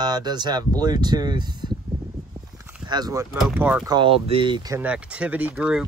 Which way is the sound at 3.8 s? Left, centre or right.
Centre.